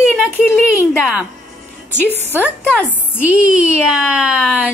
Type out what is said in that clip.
Que linda! De fantasia!